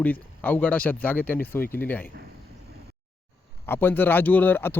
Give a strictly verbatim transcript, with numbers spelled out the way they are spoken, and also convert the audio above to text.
अवघड अशा जागेत त्यांनी सोय केलेली आहे. आपण जर राजगुरुनगर अथवा.